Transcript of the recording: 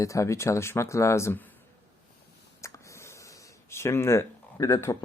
Tabii çalışmak lazım. Şimdi bir de toplam.